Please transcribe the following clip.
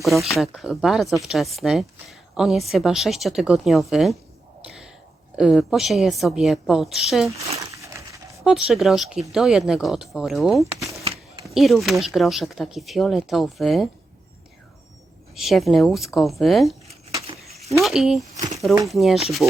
Groszek bardzo wczesny. On jest chyba sześciotygodniowy. Posieję sobie po trzy groszki do jednego otworu. I również groszek taki fioletowy, siewny łuskowy. No i również bób.